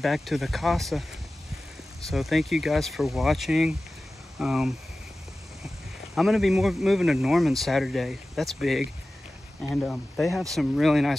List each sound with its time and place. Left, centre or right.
0.0 s speech: centre
2.0 s speech: centre
6.1 s speech: centre